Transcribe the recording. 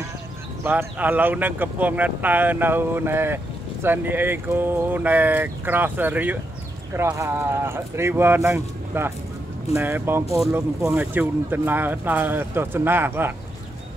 បាទឥឡូវហ្នឹងកំពុងតែដើរនៅណែ San Diego ណែ Cross River ហ្នឹងបាទណែបងប្អូនលោកកំពុងតែជូនដំណើរដើរទស្សនាបាទ។